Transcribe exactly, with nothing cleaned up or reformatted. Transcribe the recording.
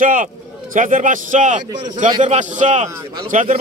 ছয় হাজার পাঁচশো, ছয় হাজার পাঁচশো, ছয় হাজার।